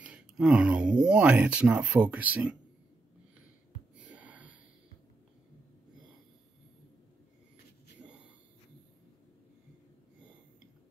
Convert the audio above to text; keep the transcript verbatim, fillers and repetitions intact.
I don't know why it's not focusing.